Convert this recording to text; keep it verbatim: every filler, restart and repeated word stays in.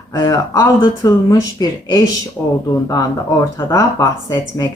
Aldatılmış bir eş olduğundan da ortada bahsetmekte.